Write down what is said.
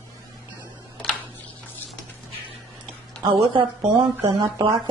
A outra ponta na placa.